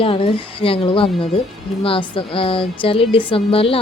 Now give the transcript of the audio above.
ഞങ്ങൾ വന്നത്. ഈ മാസം വെച്ചാൽ ഡിസംബറിലാണ്.